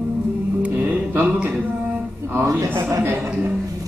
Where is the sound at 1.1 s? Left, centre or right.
Right.